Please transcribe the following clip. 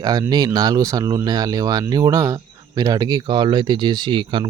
అన్నీ నాలుగు సన్లు ఉన్నాయా లేవా అన్నీ కూడా మీరు అడిగి కాల్ అయితే చేసి.